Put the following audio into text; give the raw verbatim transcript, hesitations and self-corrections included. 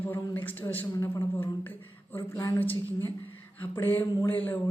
போகிறோம், நெக்ஸ்ட் வருஷம் என்ன பண்ண போகிறோன்ட்டு ஒரு பிளான் வச்சுக்கிங்க. அப்படியே மூளையில்.